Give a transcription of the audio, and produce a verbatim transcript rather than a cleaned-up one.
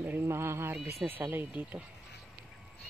Rin mahaharbis na salay dito.